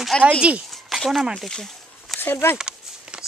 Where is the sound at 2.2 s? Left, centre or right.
Left.